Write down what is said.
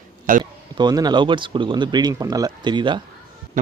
அது இப்போ வந்து நான் லவ் பேர்ட்ஸ் கொடுக்கு வந்து ப்ரீடிங் பண்ணலை, தெரியுதா?